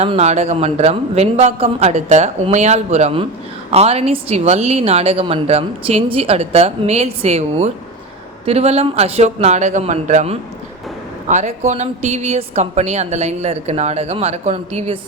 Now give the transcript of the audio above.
நாடக மன்றம், வெண்பாக்கம் அடுத்த உமையாள்புரம். ஆரணி ஸ்ரீ வள்ளி நாடக மன்றம், செஞ்சி அடுத்த மேல் சேவூர். திருவலம் அசோக் நாடக மன்றம், அரக்கோணம் டிவிஎஸ் கம்பெனி அந்த லைனில் இருக்குது நாடகம். அரக்கோணம் டிவிஎஸ்.